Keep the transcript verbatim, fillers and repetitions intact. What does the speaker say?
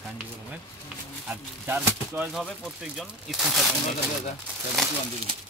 কাঞ্জিভরমের। আর যার চয়েস হবে প্রত্যেকজন স্ক্রিনশট নিয়ে। Seven two one zero.